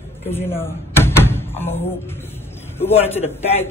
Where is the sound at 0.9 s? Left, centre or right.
Centre.